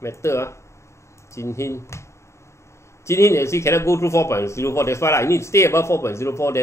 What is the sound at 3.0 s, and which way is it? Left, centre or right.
A man's voice, left.